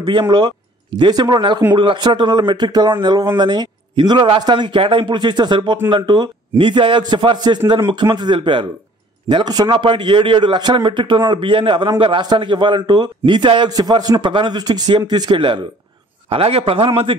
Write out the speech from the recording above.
బియ్యంలో దేశంలో నెలకు 3 లక్షల టన్నుల మెట్రిక్ టన్నుల నిల్వ ఉందని, ఇందులో రాష్ట్రానికి కేటాయింపులు చేస్తే సరిపోతుందంటూ నీతి ఆయోగ్ సిఫార్సు చేసిందని ముఖ్యమంత్రి తెలిపారు. నెలకు 0.77 లక్షల మెట్రిక్ టన్నుల బియ్యాన్ని అదనంగా రాష్ట్రానికి ఇవ్వాలంటూ నీతి ఆయోగ్ సిఫార్సును ప్రధాని దృష్టికి సీఎం తీసుకెళ్లారు. అలాగే ప్రధానమంత్రి